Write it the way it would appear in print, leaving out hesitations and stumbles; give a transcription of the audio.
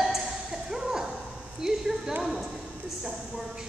Curl up. Use your abdominals. This stuff works.